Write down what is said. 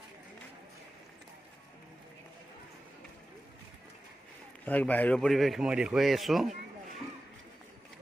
বাহিৰৰ পৰিৱেশ মই দেখুৱাই আছোঁ।